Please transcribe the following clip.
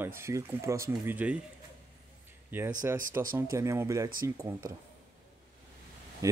Mas fica com o próximo vídeo aí. E essa é a situação que a minha mobilete se encontra.